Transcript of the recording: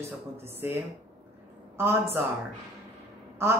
Isso acontecer. Odds are.